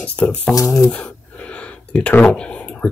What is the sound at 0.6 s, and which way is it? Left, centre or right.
Speech, left.